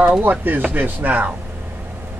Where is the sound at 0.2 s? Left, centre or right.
Right.